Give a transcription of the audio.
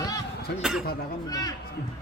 전국에 다 나갑니다.